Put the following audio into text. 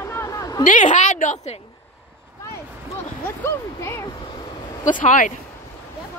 They had nothing. Guys, look, let's go over there. Let's hide.